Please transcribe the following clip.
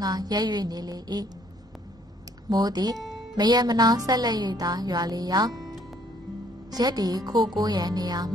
ရပ်၍နေလေ၏။မိုးသည်မရပ်မနားဆက်လက်၍သာရွာလေရာရပ်တည်ခိုကိုးရန်နေရာ။